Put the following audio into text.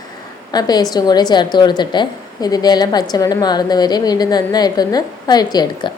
ആ പേസ്റ്റും കൂടി ചേർത്ത് കൊടുത്തിട്ട് ഇതിന്റെ എല്ലാം പച്ചമണം മാറുന്നവരെ വീണ്ടും നന്നായിട്ടൊന്ന് വഴറ്റിയെടുക്കുക.